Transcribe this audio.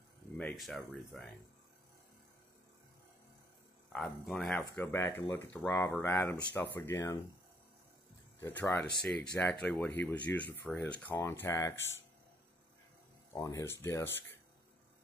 Makes everything. I'm going to have to go back and look at the Robert Adams stuff again to try to see exactly what he was using for his contacts on his disc.